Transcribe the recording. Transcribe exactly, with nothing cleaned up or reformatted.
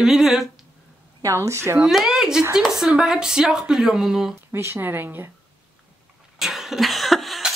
Eminim. Yanlış cevap. Ne? Ciddi misin? Ben hep siyah biliyorum onu. Vişne rengi.